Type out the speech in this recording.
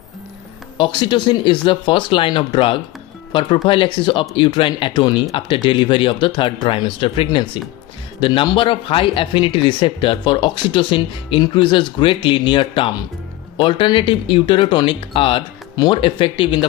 Oxytocin is the first line of drug for prophylaxis of uterine atony after delivery of the third trimester pregnancy. The number of high affinity receptor for oxytocin increases greatly near term. Alternative uterotonic are more effective in the